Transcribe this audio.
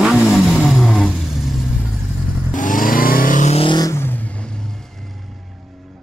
(no speech)